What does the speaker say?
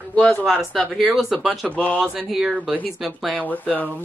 It was a lot of stuff in here. It was a bunch of balls in here, but he's been playing with them.